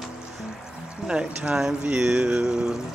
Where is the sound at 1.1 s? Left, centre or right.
Centre.